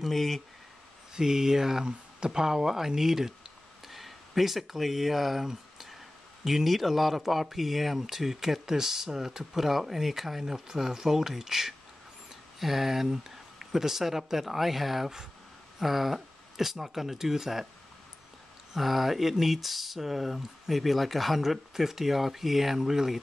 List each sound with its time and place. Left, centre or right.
0.0 s speech: centre
1.1 s speech: centre
1.9 s speech: right
18.8 s speech: centre